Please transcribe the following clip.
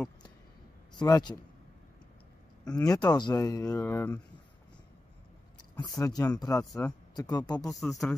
Słuchajcie, nie to, że straciłem pracę, tylko po prostu